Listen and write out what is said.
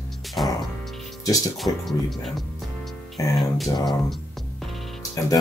Just a quick read, man. And then